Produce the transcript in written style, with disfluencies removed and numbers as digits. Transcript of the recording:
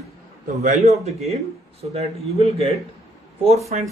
The value of the gain so that you will get 4.